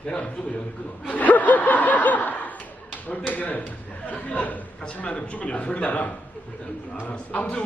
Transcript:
걔랑 무조건 연을 끊어. 절대 걔랑 연하지 마. 큰일 나요. 같이 하면 안 돼. 무조건 연을 끊어라. 절대 안 돼. 알았어. 아무튼.